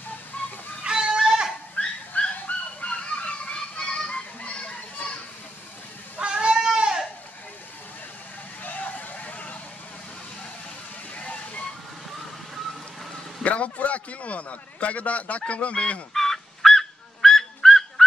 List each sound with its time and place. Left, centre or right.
0.4 s music: left
0.8 s music: centre
1.8 s dog: left
2.9 s honk: left
6.1 s goat: right
8.6 s a sound: left
11.1 s slosh: left
13.4 s a man's voice: left
16.1 s fowl: centre